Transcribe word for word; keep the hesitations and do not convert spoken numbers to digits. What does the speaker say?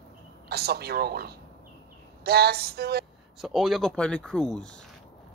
I saw me roll. That's the way. So how you go up on the cruise?